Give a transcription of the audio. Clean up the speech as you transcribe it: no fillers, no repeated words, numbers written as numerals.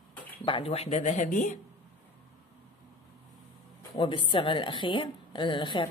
بعد وحدة ذهبي، وبالسعر الأخير الخيط.